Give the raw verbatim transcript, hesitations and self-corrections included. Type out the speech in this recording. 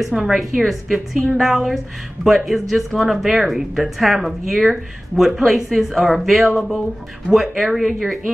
This one right here is fifteen dollars, but it's just gonna vary the time of year, what places are available, what area you're in.